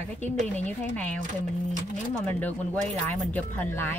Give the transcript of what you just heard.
Cái chuyến đi này như thế nào thì mình nếu mà mình được mình quay lại mình chụp hình lại.